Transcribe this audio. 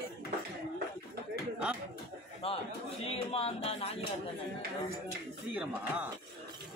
ஆ? சீக்கிரமா அந்த நாளைக்கு. சீக்கிரமா?